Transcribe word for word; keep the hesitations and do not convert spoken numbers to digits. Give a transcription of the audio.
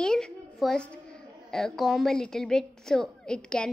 First uh, comb a little bit so it can.